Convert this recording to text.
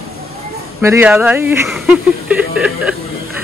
मेरी याद आई।